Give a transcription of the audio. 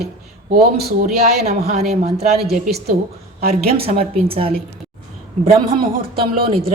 ఓం సూర్యాయ నమః అనే మంత్రాన్ని జపిస్తూ అర్ఘ్యం సమర్పించాలి. బ్రహ్మ ముహూర్తంలో నిద్ర.